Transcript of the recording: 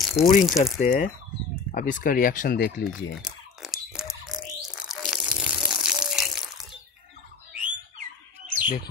Pouring करते हैं, आप इसका रिएक्शन देख लीजिए। देखिए।